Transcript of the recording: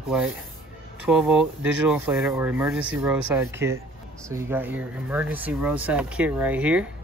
Light, 12 volt digital inflator or emergency roadside kit. So you got your emergency roadside kit right here.